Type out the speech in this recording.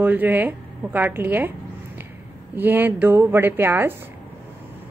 गोल जो है वो काट लिया है। ये हैं 2 बड़े प्याज।